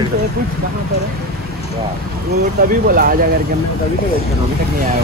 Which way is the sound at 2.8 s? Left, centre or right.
Right.